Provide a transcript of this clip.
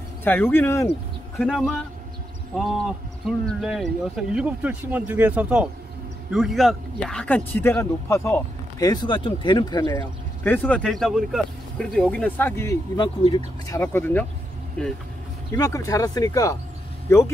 자, 여기는 그나마 둘, 넷, 여섯, 일곱 줄 심은 중에서도 여기가 약간 지대가 높아서 배수가 좀 되는 편이에요. 배수가 되다 보니까 그래도 여기는 싹이 이만큼 이렇게 자랐거든요. 예. 이만큼 자랐으니까 여기.